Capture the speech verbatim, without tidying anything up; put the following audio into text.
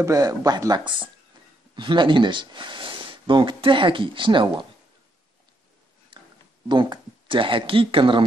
بواحد l'axe، ما عليناش. Donc التحاكي شنو هو؟ Donc التحاكي كنرمز.